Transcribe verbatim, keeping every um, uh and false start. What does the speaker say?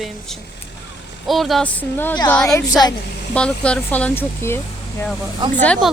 Benim için. Orada aslında daha da Ya, hepsi güzel aynı. Balıkları falan çok iyi. Ya bak, Güzel.